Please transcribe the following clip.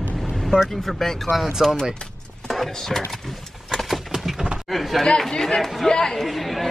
Parking for bank clients only. Yes, sir. Yeah, do the, yeah.